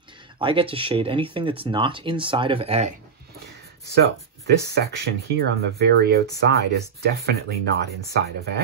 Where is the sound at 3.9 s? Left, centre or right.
Right.